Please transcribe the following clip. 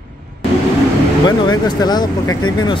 Bueno, vengo a este lado porque aquí hay menos